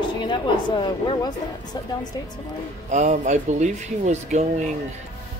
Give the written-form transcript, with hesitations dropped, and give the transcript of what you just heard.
And that was, where was that? Is that downstate somewhere? I believe he was going.